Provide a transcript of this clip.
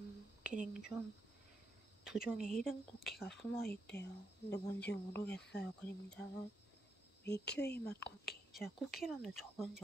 키링 중 두 종의 히든 쿠키가 숨어있대요. 근데 뭔지 모르겠어요. 그림자는 밀키웨이 맛 쿠키. 제가 쿠키런을 접은 지.